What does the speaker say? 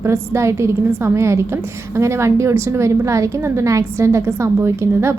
Depressed ആയിട്ടിരിക്കുന്ന സമയമായിരിക്കും. അങ്ങനെ വണ്ടി ഓടിച്ചുകൊണ്ട് വരുമ്പോഴായിരിക്കും നന്ദുവിന് ആക്സിഡന്റ് ഒക്കെ സംഭവിക്കുന്നത്.